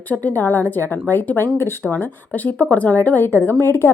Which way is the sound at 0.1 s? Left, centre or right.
Left.